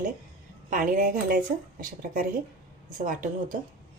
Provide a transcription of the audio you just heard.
पाणी नाही घालायचं. अशा प्रकारे हे असं वाटण होतं.